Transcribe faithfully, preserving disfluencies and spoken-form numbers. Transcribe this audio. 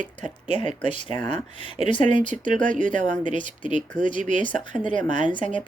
같게 할 것이라. 예루살렘 집들과 유다 왕들의 집들이 그 집 위에서 하늘의 만상의.